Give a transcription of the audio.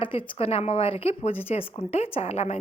తెచ్చుకొని అమ్మవారికి పూజ చేసుకుంటే చాలా మంచిది.